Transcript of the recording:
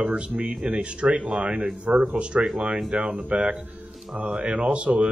Covers meet in a straight line, a vertical straight line down the back, and also